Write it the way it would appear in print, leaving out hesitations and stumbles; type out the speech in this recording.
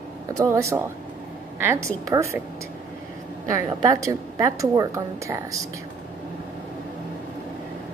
That's all I saw. I'd see perfect. Alright, back to work on the task.